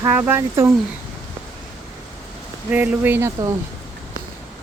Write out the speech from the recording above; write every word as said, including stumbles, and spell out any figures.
Haba nitong railway na to.